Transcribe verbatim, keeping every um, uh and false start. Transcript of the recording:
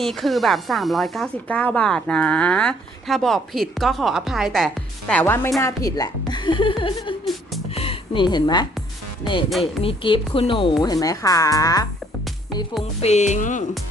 นี่คือแบบ สามร้อยเก้าสิบเก้า บาทนะ ถ้าบอกผิดก็ขออภัยแต่แต่ว่าไม่น่าผิดแหละ นี่เห็นไหม นี่นี่มีกิฟต์คุณหนูเห็นไหมคะ มีฟุ้งฟิง